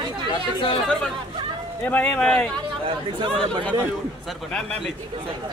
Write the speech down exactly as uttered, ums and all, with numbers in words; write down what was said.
ए भाई ए भाई. Sir ma'am ma'am.